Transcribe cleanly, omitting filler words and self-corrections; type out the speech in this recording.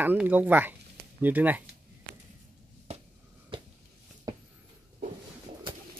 Gốc vải như thế này.